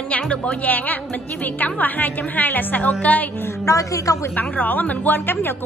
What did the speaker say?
Mình nhận được bộ vàng á, mình chỉ việc cắm vào 220 là xài ok. Đôi khi công việc bận rộn á, mình quên cắm vào.